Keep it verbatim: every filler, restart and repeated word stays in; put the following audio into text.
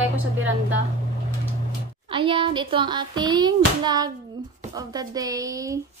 Ko sa veranda. Ayan, ito ang ating vlog of the day.